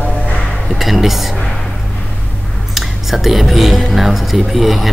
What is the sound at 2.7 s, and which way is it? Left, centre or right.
Speech, centre.